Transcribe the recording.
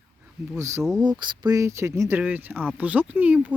Бузок спить, одні дерев'я. А, бузок ні.